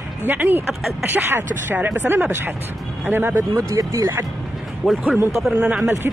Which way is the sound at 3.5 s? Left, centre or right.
Right.